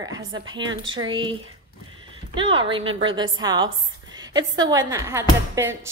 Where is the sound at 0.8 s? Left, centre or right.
Right.